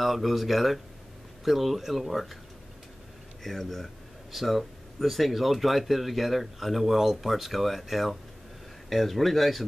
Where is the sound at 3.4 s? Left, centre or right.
Centre.